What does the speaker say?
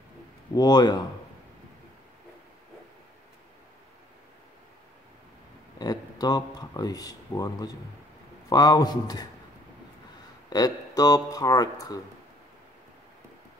Were야. At the 아이씨, 뭐 하는 거지? Found at the park.